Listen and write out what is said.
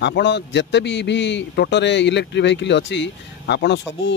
ଆପଣ ଯେତେ ବି EV ଟୋଟୋରେ electric vehicle ଅଛି, ଆପଣ ସବୁ।